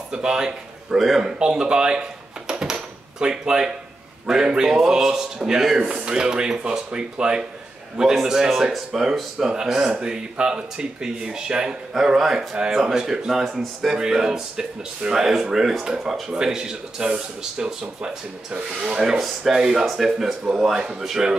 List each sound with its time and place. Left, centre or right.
0.1 s speech: centre
1.4 s a sound: centre
4.3 s speech: centre